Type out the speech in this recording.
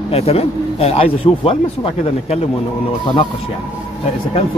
تمام. عايز أشوف والمس وبعد كده نتكلم ونتناقش يعني. إذا كان في.